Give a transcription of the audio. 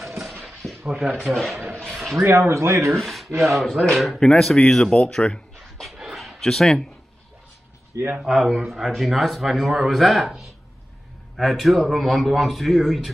What that took? 3 hours later. 3 hours later. Be nice if you used a bolt tray. Just saying. Yeah. I'd be nice if I knew where it was at. I had two of them. One belongs to you. You took